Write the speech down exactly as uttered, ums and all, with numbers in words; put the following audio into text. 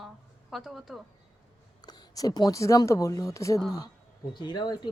কত কত? সে পঁচিশ গ্রাম তো বললো, তো সে না। পঁচিশরাও একটু।